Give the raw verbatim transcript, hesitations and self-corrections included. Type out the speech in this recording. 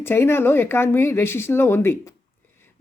చైనాలో ఎకానమీ రెసిషన్లో ఉంది.